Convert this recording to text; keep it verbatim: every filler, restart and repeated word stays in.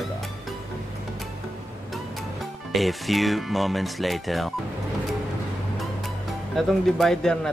A few moments later. Itong divider na.